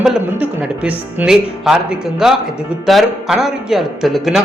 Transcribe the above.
మిమ్మల్ని ముందుకు నడిపిస్తుంది. ఆర్థికంగా ఎదుగుతారు. అనారోగ్యాలు తొలగున.